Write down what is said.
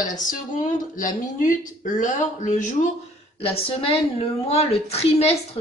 La seconde, la minute, l'heure, le jour, la semaine, le mois, le trimestre.